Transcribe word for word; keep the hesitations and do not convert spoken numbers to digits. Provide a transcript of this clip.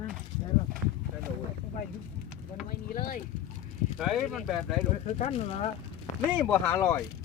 ได้ละ ไว้นี้เลย ใช้มันแบบไหนลูก คือกันนั่นละ นี่บ่หาลอย